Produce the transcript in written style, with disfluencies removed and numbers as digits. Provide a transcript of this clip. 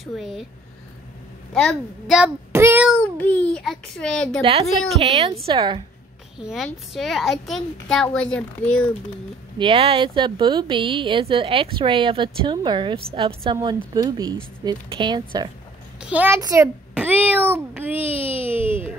X-ray. The booby X-ray. That's a cancer. Cancer? I think that was a booby. Yeah, it's a boobie. It's an X-ray of a tumor of someone's boobies. It's cancer. Cancer boobie.